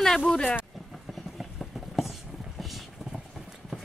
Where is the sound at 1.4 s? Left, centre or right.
Centre.